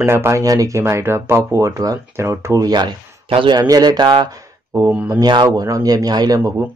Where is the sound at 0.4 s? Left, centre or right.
Right.